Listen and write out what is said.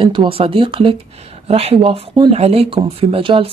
أنت وصديق لك راح يوافقون عليكم في مجال.